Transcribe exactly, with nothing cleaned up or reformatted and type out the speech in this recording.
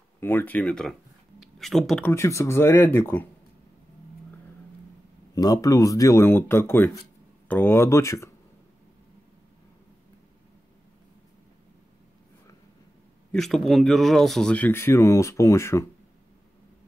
мультиметра. Чтобы подключиться к заряднику, на плюс сделаем вот такой проводочек. И чтобы он держался, зафиксируем его с помощью